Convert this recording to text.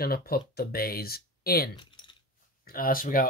Gonna put the bays in. So we got